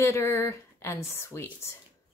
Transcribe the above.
Bitter and sweet.